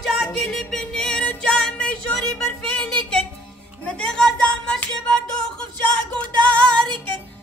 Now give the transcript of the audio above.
Cakili binir cay mejuri berfilikin. Mede gazal maşi berdo خفشا گوداری کن.